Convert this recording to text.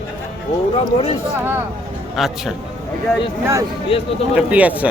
ওটা মরিচ। আচ্ছা, এটা পেঁয়াজ। এটা পেঁয়াজ।